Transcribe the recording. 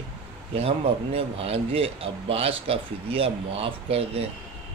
कि हम अपने भांजे अब्बास का फ़िदिया मुआफ़ कर दें।